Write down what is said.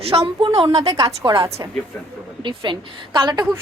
সম্পূর্ণ ওড়নাতে কাজ করা আছে। ডিফারেন্ট। ডিফারেন্ট কালারটা খুব।